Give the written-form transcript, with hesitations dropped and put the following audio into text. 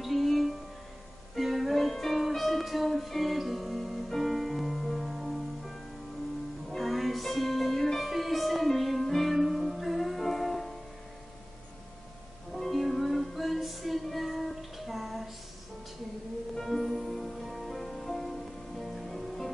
There are those that don't fit in. I see your face and remember you were once an outcast too.